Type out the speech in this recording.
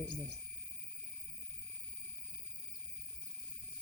เลย